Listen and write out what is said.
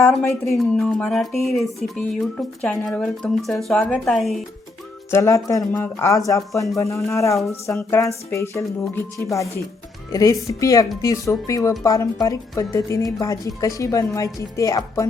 मैत्रिणींनो, Marathi recipe YouTube चॅनलवर तुमचं स्वागत आहे. चला तर मग आज आपण बनवणार आहोत संक्रांत स्पेशल भोगीची भाजी. रेसिपी अगदी सोपी व पारंपरिक पद्धतीने भाजी कशी बनवायची ते आपण.